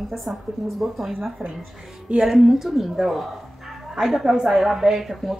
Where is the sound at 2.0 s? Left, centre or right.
Centre.